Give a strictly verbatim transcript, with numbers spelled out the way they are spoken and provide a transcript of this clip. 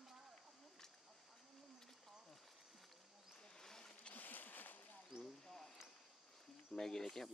ម៉ែគេចេះ។